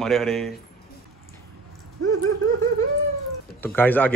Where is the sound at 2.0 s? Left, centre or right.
Right.